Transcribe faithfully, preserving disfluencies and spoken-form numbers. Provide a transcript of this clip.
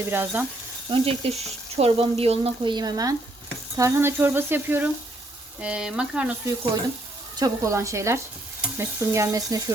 Birazdan. Öncelikle şu çorbamı bir yoluna koyayım hemen. Tarhana çorbası yapıyorum. Ee, makarna suyu koydum. Çabuk olan şeyler. Mesut'un gelmesine şurada.